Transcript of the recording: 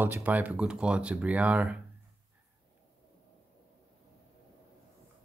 Quality pipe, good quality briar.